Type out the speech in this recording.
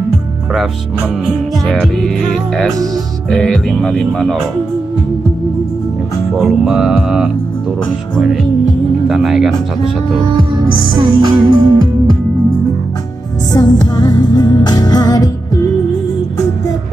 Craftsman seri SE550. Ini volume turun semua ini. Kita naikkan satu-satu. Sampai hari ini.